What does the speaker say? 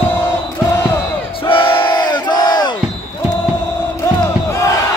최정!